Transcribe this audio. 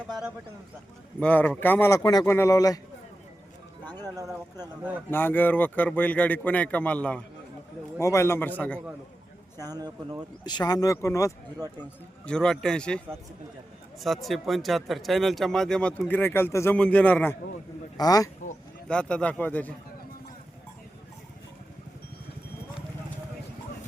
बरं, कामाला कोण्या कोण्या लावलाय? नांगर, वखर, बैलगाडी कोण्या कामाला लावा? मोबाईल नंबर सांगा. 9689. 9689. 088. 088. 775. 775. चॅनलच्या माध्यमातून गिरायकाला तर जमून देणार ना? हा, दाता दाखवा त्याचे.